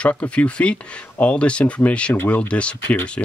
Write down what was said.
Truck a few feet, all this information will disappear. So you